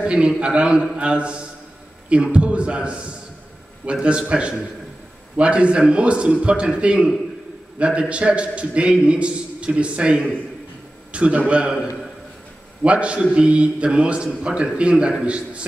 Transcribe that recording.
Happening around us impose us with this question. What is the most important thing that the church today needs to be saying to the world? What should be the most important thing that we